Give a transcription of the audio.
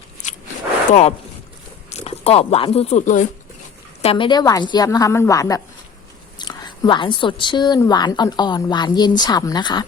กรอบ กรอบหวานสุดๆเลย แต่ไม่ได้หวานเจี๊ยบนะคะ มันหวานแบบ หวานสดชื่น หวานอ่อนๆ หวานเย็นฉ่ำนะคะ